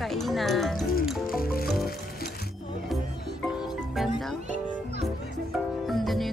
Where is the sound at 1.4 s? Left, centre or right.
Left.